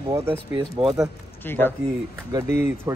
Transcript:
بہت ہے، سپیس بہت ہے۔ ٹھیک آ۔ باقی گڈی تھوڑی۔